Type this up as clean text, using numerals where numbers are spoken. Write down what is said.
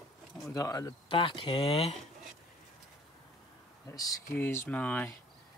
What we got at the back here, excuse my